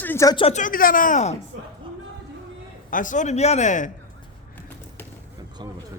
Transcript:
저쪽이잖아. 아, 쏘리, 미안해. 가운데 맞춰.